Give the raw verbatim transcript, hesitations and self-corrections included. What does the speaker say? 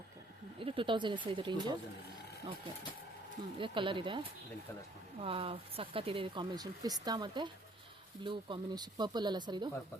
ಇದು two thousand sir ಇದು range. Okay, ಹ್ಞೂ ಇದು ಕಲರ್ ಇದೆ. ಇದರಲ್ಲಿ ಕಲರ್ಸ್ ನೋಡಿ. ವಾ, ಸಖತ್ತಿದೆ ಇದು ಕಾಂಬಿನೇಷನ್. ಪಿಸ್ತಾ ಮತ್ತು blue combination, purple ಅಲ್ಲ ಸರ್ ಇದು? ಪರ್ಪಲ್.